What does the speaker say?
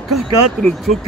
Kahkaha attınız. Çok.